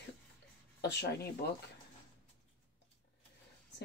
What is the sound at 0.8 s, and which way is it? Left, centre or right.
Speech, left.